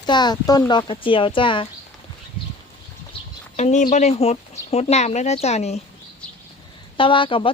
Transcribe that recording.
จ้าต้นดอกกระเจียวจ้า อันนี้บ่ได้หดน้ำเลยนะจ้านี่ แต่ว่าก็บ่